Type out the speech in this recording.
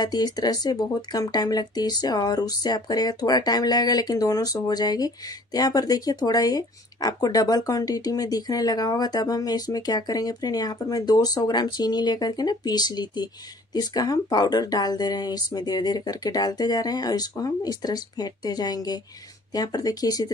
जाती है इस तरह से, बहुत कम टाइम लगती है इससे, और उससे आप करेगा थोड़ा टाइम लगेगा लेकिन दोनों से हो जाएगी। तो यहाँ पर देखिए थोड़ा ये आपको डबल क्वांटिटी में दिखने लगा होगा। तब हम इसमें क्या करेंगे फ्रेंड, यहाँ पर मैं 200 ग्राम चीनी लेकर के ना पीस ली थी, तो इसका हम पाउडर डाल दे रहे हैं। इसमें धीरे धीरे करके डालते जा रहे हैं और इसको हम इस तरह से फेंटते जाएंगे। तो यहाँ पर देखिए इसी